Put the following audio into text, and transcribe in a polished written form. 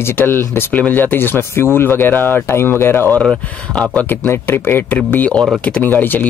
Digital display मिल जाती है, जिसमें फ्यूल वगैरह, टाइम वगैरह और आपका कितने trip A trip B और कितनी गाड़ी चली।